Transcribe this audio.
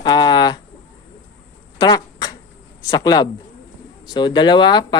track sa club. So dalawa.